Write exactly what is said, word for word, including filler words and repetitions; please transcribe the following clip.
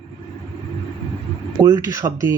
কুড়িটি শব্দে।